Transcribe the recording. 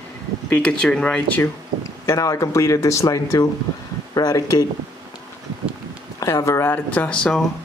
Pikachu and Raichu. And now I completed this line too. Raticate. I have a Rattata, so.